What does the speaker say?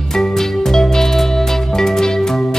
(no speech)